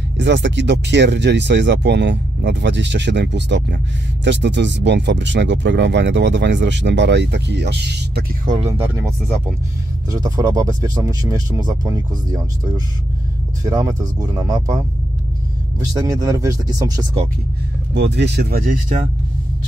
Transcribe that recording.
I zaraz taki dopierdzieli sobie zapłonu na 27,5 stopnia. Też to jest błąd fabrycznego oprogramowania, doładowanie 0,7 bara i taki aż taki horrendalnie mocny zapłon. To, żeby ta fura była bezpieczna, musimy jeszcze mu zapłoniku zdjąć. To już otwieramy, to jest górna mapa. Właśnie tak mnie denerwuje, że takie są przeskoki. Było 220,